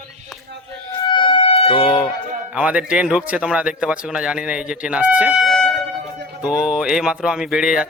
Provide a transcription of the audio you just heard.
তো আমাদের ট্রেন ঢুকছে, তোমরা দেখতে পাচ্ছ কিনা জানি না, এই যে ট্রেন আসছে। তো এই মাত্র আমি বেরিয়ে যাচ্ছি।